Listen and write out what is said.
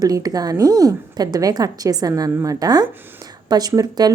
కంప్లీట్గా అని పెద్దవే కట్ చేశాను అనమాట. పచ్చిమిరపకాయలు.